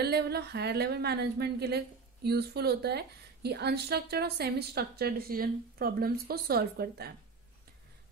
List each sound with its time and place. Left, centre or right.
0.0 s a woman's voice: right